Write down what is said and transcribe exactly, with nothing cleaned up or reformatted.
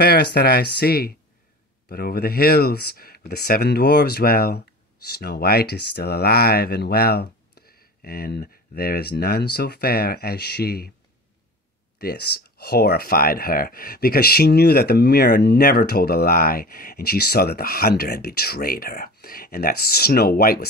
Fairest that I see. But over the hills where the seven dwarfs dwell, Snow White is still alive and well, and there is none so fair as she." This horrified her, because she knew that the mirror never told a lie, and she saw that the hunter had betrayed her, and that Snow White was